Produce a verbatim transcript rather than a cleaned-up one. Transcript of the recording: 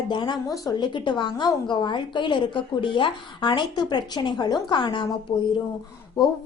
தினமும் சொல்லிக்கிட்டு வாங்க. உங்க வாழ்க்கையில் இருக்கக்கூடிய அனைத்து பிரச்சனைகளும் காணாம போயிரும். ஒவ்வொரு